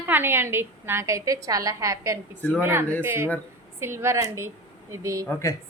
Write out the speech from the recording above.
కానీ అండి నాకైతే చాలా హ్యాపీ అనిపించింది. సిల్వర్ అండి, సిల్వర్. సిల్వర్ అండి ఇది. ఓకే.